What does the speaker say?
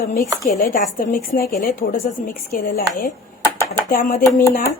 Mix केलं आहे, जास्त मिक्स नाही केलं आहे, थोडंसंच मिक्स केलेलं आहे. आता त्यामध्ये मी ना